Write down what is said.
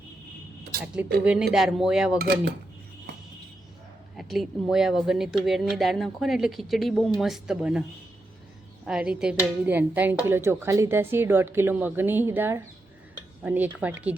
આટલી તુવેરની દાળ મોયા વગરની, આટલી મોયા વગરની તુવેરની દાળ નાખો ને એટલે ખીચડી બહુ મસ્ત બને. આ રીતે ભેળવી દેવાની. 3 કિલો ચોખા લીધા છે, 1.5 કિલો મગની દાળ અને એક વાટકી.